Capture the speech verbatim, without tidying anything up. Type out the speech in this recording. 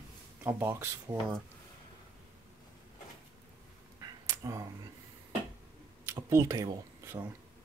A box for um, a pool table. So.